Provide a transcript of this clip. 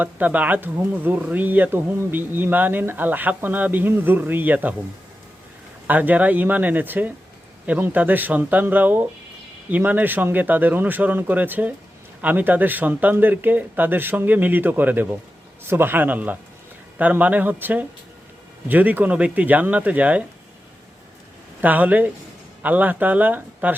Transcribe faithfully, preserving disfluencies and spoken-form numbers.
ওয়াত্তাবাআতহুম যুররিয়াতুহুম বিঈমানিন আলহাকনা বিহিম যুররিয়াতাহুম। আর যারা ঈমান এনেছে এবং তাদের সন্তানরাও ঈমানের সঙ্গে তাদের অনুসরণ করেছে, আমি তাদের সন্তানদেরকে তাদের সঙ্গে মিলিত করে দেব। সুবাহান আল্লাহ। তার মানে হচ্ছে, যদি কোনো ব্যক্তি জান্নাতে যায়, তাহলে আল্লাহ তাআলা তার